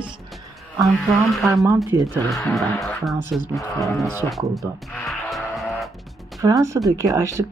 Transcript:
Antoine Parmentier tarafından Fransız mutfağına sokuldu. Fransa'daki açlık